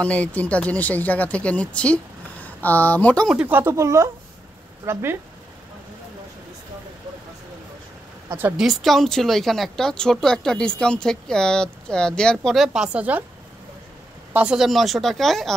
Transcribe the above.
মানে এই তিনটা জিনিস এই জায়গা থেকে নিচ্ছি। মোটামুটি কত পড়লো রাব্বি? আচ্ছা, ডিসকাউন্ট ছিল এখানে একটা ছোট একটা ডিসকাউন্ট থেকে দেওয়ার পরে ৫,৯০০ টাকায়।